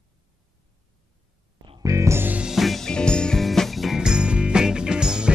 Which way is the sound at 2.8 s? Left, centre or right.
Left.